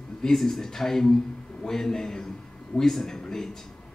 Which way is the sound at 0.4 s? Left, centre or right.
Centre.